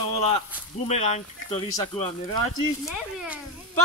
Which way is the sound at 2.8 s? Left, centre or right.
Centre.